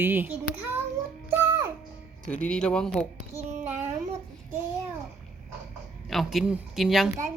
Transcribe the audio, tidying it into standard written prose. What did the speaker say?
กินข้าวหมดจาน ถือดีๆระวังหก กินน้ำหมดแก้ว เอากินกินยัง ได้